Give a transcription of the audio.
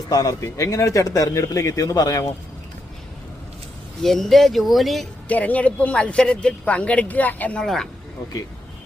സ്ഥാനാർത്ഥി. എങ്ങനെയാണ് ചേട്ടൻ തെരഞ്ഞെടുപ്പിലേക്ക് എത്തിയെന്ന് പറയാമോ? എന്റെ ജോലി തെരഞ്ഞെടുപ്പ് മത്സരത്തിൽ പങ്കെടുക്കുക എന്നുള്ളതാണ്. ഓക്കെ.